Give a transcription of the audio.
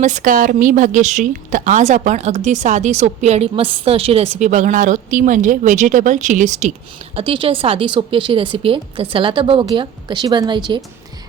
नमस्कार, मी भाग्यश्री. तर आज आपण अगदी साधी, सोपी आणि मस्त अशी रेसिपी बघणार आहोत, ती म्हणजे vegetable chilli stick. अतिशय साधी सोपी अशी रेसिपी आहे. तर चला तर बघूया कशी बनवायची आहे.